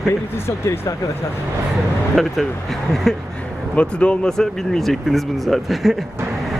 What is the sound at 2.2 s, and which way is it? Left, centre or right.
Speech, centre.